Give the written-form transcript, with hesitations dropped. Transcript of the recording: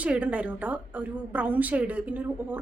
shade ഉണ്ടായിരുന്നു കേട്ടോ, ഒരു ബ്രൗൺ ഷെയ്ഡ്, പിന്നെ ഒരു